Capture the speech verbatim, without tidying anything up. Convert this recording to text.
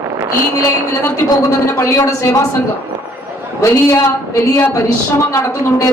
ഈ നിലയിൽ നിലനിർത്തി പോകുന്നതിന് പള്ളിയോട സേവാ സംഘം വലിയ വലിയ പരിശ്രമം നടത്തുന്നുണ്ട്.